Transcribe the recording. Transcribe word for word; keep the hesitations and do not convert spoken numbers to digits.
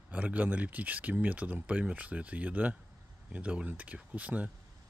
Органолептическим методом поймет, что это еда и довольно-таки вкусная.